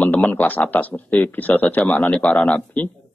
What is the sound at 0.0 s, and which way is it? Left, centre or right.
A man's voice, centre.